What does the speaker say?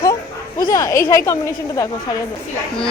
পূজা, এই শাড়ি কম্বিনেশনটা দেখো, শাড়ি।